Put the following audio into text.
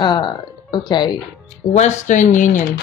Okay, Western Union.